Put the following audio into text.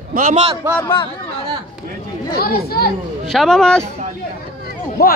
मार मार मार मार। शाबाश।